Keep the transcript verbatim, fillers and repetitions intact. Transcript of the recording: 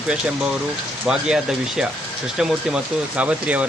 ರೂಪೇಶ್ ಎಂಬುವರು ಭಾಗಿಯಾದ ವಿಷಯ ಕೃಷ್ಣಮೂರ್ತಿ ಮತ್ತು ಸಾವಿತ್ರಿಯವರ.